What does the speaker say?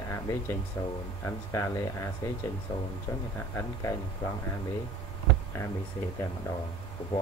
AB ចេញ0 n ស្កាឡេ AC ចេញ0អញ្ចឹងគេថា n កែងនឹងប្លង់ AB ABC តែម្ដង។